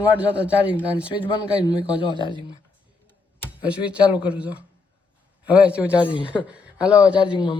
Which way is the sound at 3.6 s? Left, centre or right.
Centre.